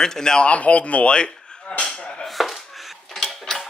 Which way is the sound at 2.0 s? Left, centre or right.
Left.